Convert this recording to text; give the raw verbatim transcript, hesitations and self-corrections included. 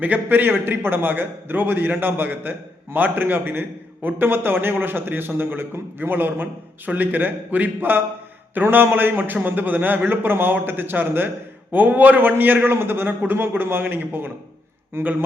மிகப்பெரிய வெற்றி படமாக திரௌபதி இரண்டாம் பாகத்தை மாற்றுங்க அப்படின்னு ஒட்டுமொத்த வன்னியகுல சத்திரிய சொந்தங்களுக்கும் விமலவர்மன் சொல்லிக்கிறேன். குறிப்பாக திருவண்ணாமலை மற்றும் வந்து பார்த்தீங்கன்னா விழுப்புரம் மாவட்டத்தை சார்ந்த ஒவ்வொரு வன்னியர்களும் வந்து பார்த்தீங்கன்னா குடும்பம் குடும்பமாக நீங்கள் போகணும். உங்கள்.